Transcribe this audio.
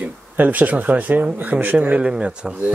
1650 מילימטר.